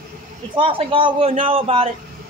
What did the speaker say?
The crossing guard will know about it.